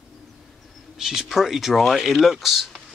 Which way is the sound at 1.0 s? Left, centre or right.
Centre.